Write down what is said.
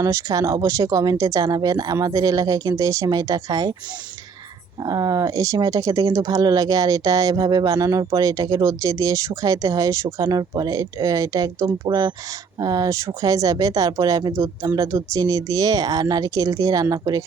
মানুষ খান অবশ্যই কমেন্টে জানাবেন। আমাদের এলাকায় কিন্তু এই সেমাইটা খায়। এই সেমাইটা খেতে কিন্তু ভালো লাগে। আর এটা এভাবে বানানোর পরে এটাকে রোদ্রে দিয়ে শুকাইতে হয়। শুকানোর পরে এটা একদম পুরো শুকায় যাবে। তারপরে আমরা দুধ চিনি দিয়ে আর নারিকেল দিয়ে রান্না করে।